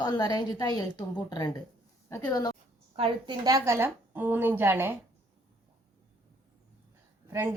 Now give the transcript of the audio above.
1.5 inch തയ്യൽ തുമ്പ് ഇട്ടിട്ടുണ്ട്. നമുക്കിതൊന്ന് കഴുത്തിന്റെ അകലം 3 ഇഞ്ചാണേ. ഫ്രണ്ട്.